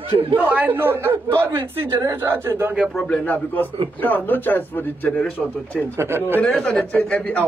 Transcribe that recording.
Change. No, I know. Godwin, see, generational change don't get problem now because now no chance for the generation to change. Generation they change every hour.